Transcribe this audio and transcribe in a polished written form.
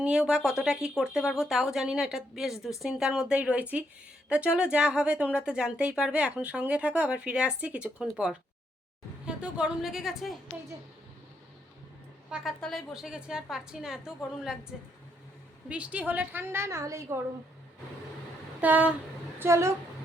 নিয়েও বা কতটা কি করতে পারবো তাও জানি না, এটা বেশ দুশ্চিন্তার মধ্যেই রয়েছি। তা চলো, যা হবে তোমরা তো জানতেই পারবে। এখন সঙ্গে থাকো, আবার ফিরে আসছি কিছুক্ষণ পর। এত গরম লেগে গেছে, এই যে পাখার তলায় বসে গেছি, আর পারছি না, এত গরম লাগছে। বৃষ্টি হলে ঠান্ডা, না হলেই গরম। তা চলো।